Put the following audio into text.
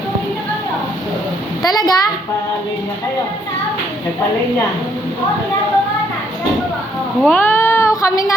Talaga? Nagpalinya kayo. Nagpalinya. Wow! Kami nga.